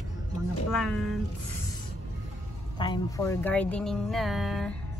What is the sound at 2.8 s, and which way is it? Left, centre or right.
Speech, centre.